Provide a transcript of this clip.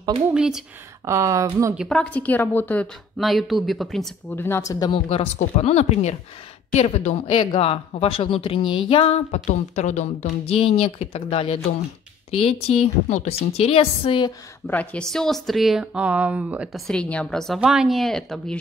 Погуглить. Многие практики работают на ютубе по принципу 12 домов гороскопа. Ну, например, первый дом – эго, ваше внутреннее я, потом второй дом – дом денег и так далее, дом третий, ну, то есть интересы, братья, сестры, это среднее образование, это ближние.